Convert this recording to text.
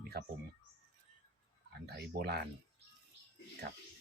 นี่ครับผม ผานไถโบราณ ครับ